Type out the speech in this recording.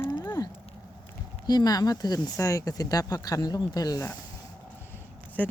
หิมะมาถื่นใส่ก็สิดับผักขันลงไปละ